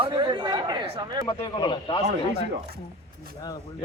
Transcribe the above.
பத்த வைக்கணும்.